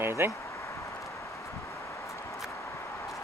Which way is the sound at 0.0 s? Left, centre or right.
Right.